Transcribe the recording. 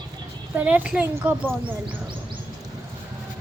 పెరట్లో ఇంకా బాగుంది.